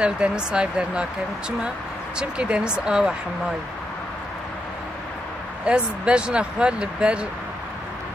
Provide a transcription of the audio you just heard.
El deniz sahip dernakevim. Çima? Çimkî deniz awa hemayî. Ez bejna xwe li ber.